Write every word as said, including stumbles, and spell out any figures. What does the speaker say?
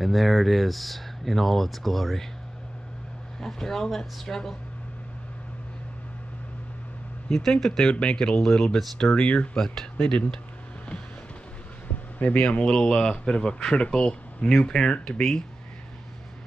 And there it is in all its glory. After all that struggle. You'd think that they would make it a little bit sturdier, but they didn't. Maybe I'm a little uh, bit of a critical new parent to be.